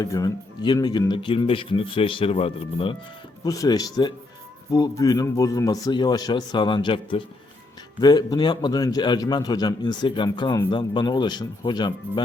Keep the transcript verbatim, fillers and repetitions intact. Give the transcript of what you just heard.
Gömün. yirmi günlük, yirmi beş günlük süreçleri vardır bunların. Bu süreçte bu büyünün bozulması yavaş yavaş sağlanacaktır. Ve bunu yapmadan önce Ercüment Hocam Instagram kanalından bana ulaşın. Hocam ben